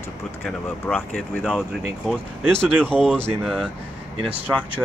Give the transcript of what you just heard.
To put kind of a bracket without drilling holes. I used to drill holes in a structure.